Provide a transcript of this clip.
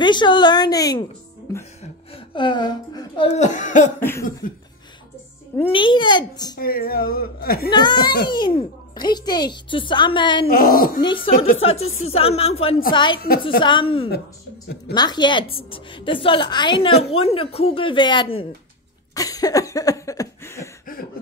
Visual Learning. Knead it. Nein! Richtig, zusammen. Nicht so, du solltest zusammen machen, von Seiten zusammen. Mach jetzt. Das soll eine runde Kugel werden.